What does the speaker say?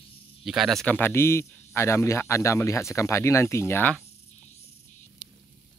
Jika ada sekam padi, Anda melihat sekam padi nantinya.